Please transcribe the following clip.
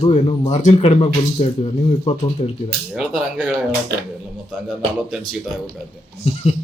ಏನು ಮಾರ್ಜಿನ್ ಕಡಿಮೆ ಆಗ್ಬೋದು ಅಂತ ಹೇಳ್ತೀರಾ, ನೀವು 20 ಅಂತ ಹೇಳ್ತೀರಾ. ಹೇಳ್ತಾರೆ, ಹಂಗೆ ಹೇಳಕ್ಕೆ ಹಂಗೆ ಇಲ್ಲ, ಮತ್ತೆ ಹಂಗ 48 ಸೀಟ್ ಆಗ್ಬೇಕಾಯ್ತು.